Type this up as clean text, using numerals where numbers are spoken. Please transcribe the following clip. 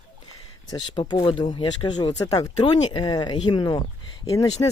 Це ж по поводу, я ж кажу, це так, тронь гімно і почне.